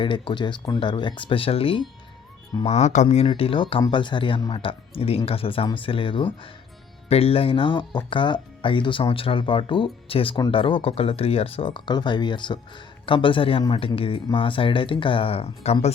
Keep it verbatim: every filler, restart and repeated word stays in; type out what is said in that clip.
ఎక్కువ చేసుకుంటారు. ఎస్పెషల్లీ మా కమ్యూనిటీలో కంపల్సరీ అనమాట ఇది, ఇంకా అసలు సమస్య లేదు. పెళ్ళైన ఒక ఐదు సంవత్సరాల పాటు చేసుకుంటారు. ఒక్కొక్కరు త్రీ ఇయర్స్, ఒక్కొక్కరు five years compulsory అనమాట. ఇంక ఇది మా సైడ్ అయితే ఇంకా కంపల్సరీ.